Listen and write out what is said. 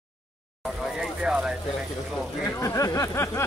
Aga jäi peale, et.